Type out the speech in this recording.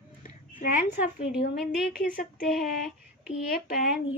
Friends, आप video में देख ही सकते हैं कि ये पेन।